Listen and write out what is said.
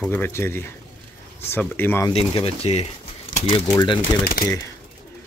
के बच्चे जी, सब इमामदीन के बच्चे, ये गोल्डन के बच्चे।